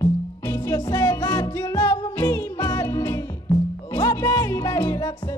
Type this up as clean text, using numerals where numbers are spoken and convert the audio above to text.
If you say that you love me madly, oh babe, I will accept.